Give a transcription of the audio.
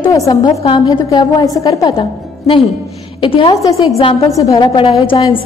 तो असंभव काम है, तो क्या वो ऐसा कर पाता? नहीं। इतिहास जैसे एग्जाम्पल से भरा पड़ा है जहां।